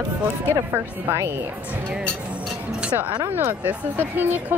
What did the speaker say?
Let's get a first bite. Yes. So I don't know if this is a pina